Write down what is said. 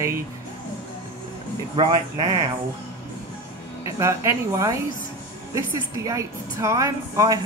right now. But anyways, this is the 8th time I